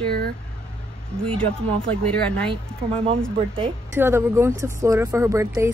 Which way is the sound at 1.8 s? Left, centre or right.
Centre.